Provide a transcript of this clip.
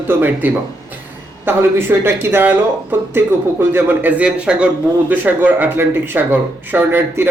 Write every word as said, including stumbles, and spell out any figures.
মারিতিমো। তাহলে বিষয়টা কি দাঁড়ালো? প্রত্যেক উপকূল, যেমন এজিয়ান সাগর, ভূমধ্যসাগর, আটলান্টিক সাগর, শরণার্থীরা।